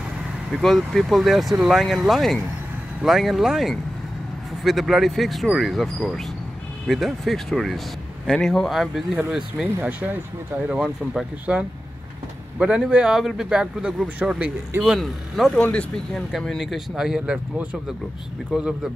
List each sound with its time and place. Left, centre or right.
0.5 s speech: centre
9.8 s speech: right
10.7 s speech: centre
15.0 s speech: centre
15.5 s speech: centre
16.3 s speech: centre
18.5 s speech: centre